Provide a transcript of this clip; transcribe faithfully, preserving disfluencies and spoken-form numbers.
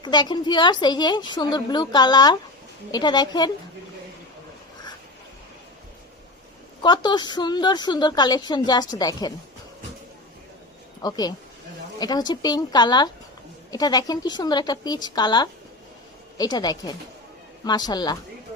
দেখেন ভিউয়ার্স, এই যে সুন্দর ব্লু কালার, এটা দেখেন কত সুন্দর সুন্দর কালেকশন, জাস্ট দেখেন। ওকে, এটা হচ্ছে পিঙ্ক কালার। এটা দেখেন কি সুন্দর একটা পিচ কালার। এটা দেখেন, মাশাল্লাহ।